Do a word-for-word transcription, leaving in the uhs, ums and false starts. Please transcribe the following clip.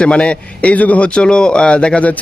মানে এই যুগে হচ্ছে হলো আহ, দেখা যাচ্ছে।